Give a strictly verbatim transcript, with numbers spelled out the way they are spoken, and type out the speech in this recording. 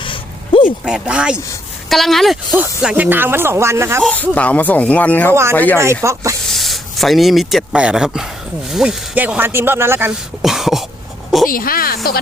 แปดได้ กำลังงานเลย หลังจากตามมาสองวันนะครับ ตามมาสองวันครับ เมื่อวาน ไซส์ใหญ่ ได้ป๊อกไป ไซส์นี้มีเจ็ดแปดนะครับ โอ้ยใหญ่กว่าควานทีมรอบนั้นแล้วกัน สี่ห้าตกกัน